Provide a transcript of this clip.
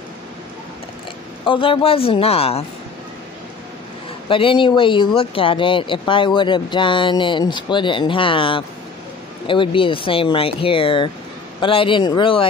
Oh, there was enough. But any way you look at it, if I would have done it and split it in half, it would be the same right here. But I didn't realize.